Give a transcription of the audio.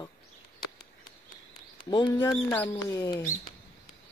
목련나무에.